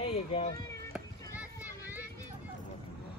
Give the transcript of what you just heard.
There you go.